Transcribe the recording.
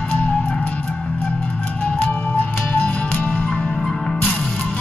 (no speech)